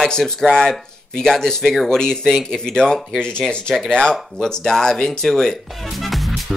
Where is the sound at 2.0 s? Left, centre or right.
Centre.